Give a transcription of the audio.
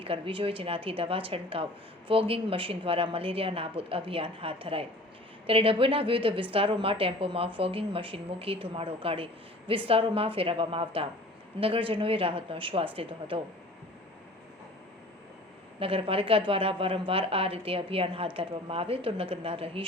કરવી જોઈએ, જેનાથી દવા છંટકાવ ફોગિંગ મશીન દ્વારા મલેરિયા નાબૂદ અભિયાન હાથ ધરાય. ત્યારે ડભોઈના વિવિધ વિસ્તારોમાં ટેમ્પોમાં ફોગિંગ મશીન મૂકી ધુમાડો કાઢી વિસ્તારોમાં ફેરવવામાં આવતા નગરજનોએ રાહતનો શ્વાસ લીધો હતો. નગરપાલિકા દ્વારા વારંવાર આ રીતે અભિયાન હાથ ધરવામાં આવે તો નગરના રહીશ.